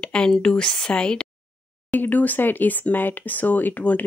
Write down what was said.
and do side. The do side is matte, so it won't.